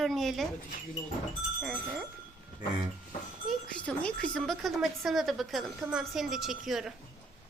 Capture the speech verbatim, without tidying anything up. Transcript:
Görmeyeli. Evet, iki gün oldu. Hı hı. Hey kızım, hey kızım, bakalım hadi sana da bakalım. Tamam, seni de çekiyorum.